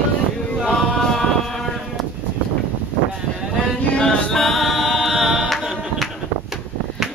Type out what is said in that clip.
You are. And you smile.